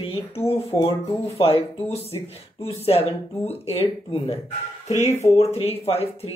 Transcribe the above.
3 2 4 2 5 2 6 2 7 2 8 2 9 3 4 3 5 3।